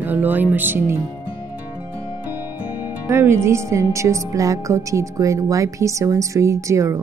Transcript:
Alloy machining. Fire resistant choose black coated grade YP730.